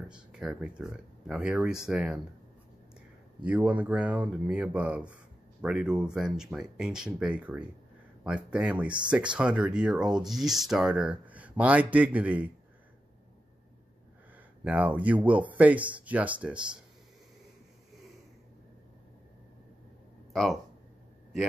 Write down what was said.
Carried me through it. Now here we stand, you on the ground and me above, ready to avenge my ancient bakery, my family's 600-year-old yeast starter, my dignity. Now you will face justice. Oh, yeah.